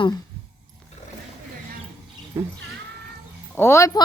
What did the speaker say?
โอ้ยพ